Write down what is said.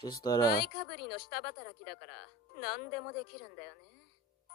そしたら、買いかぶりの下働きだから何でもできるんだよね。